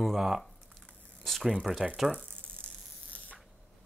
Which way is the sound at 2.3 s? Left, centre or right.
Left.